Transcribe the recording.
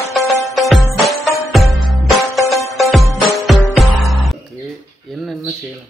என்னென்ன செய்யணும்?